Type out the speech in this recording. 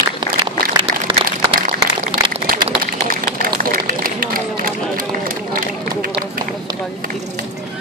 Zna moją mamę, moją małżonkę, bo razem pracowali w firmie.